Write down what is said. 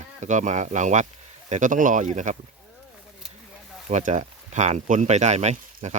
แล้วก็มาหลังวัด แต่ก็ต้องรออีกนะครับ ว่าจะผ่านพ้นไปได้ไหมนะครับ